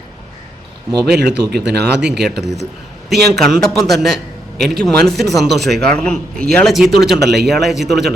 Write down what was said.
മൊബൈലെടുത്ത് നോക്കിയപ്പോൾ ആദ്യം കേട്ടത് ഇത്. ഞാൻ കണ്ടപ്പം തന്നെ എനിക്ക് മനസ്സിന് സന്തോഷമായി. കാരണം ഇയാളെ ചീത്ത വിളിച്ചോണ്ടല്ല.